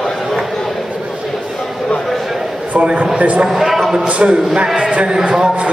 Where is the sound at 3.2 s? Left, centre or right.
Right.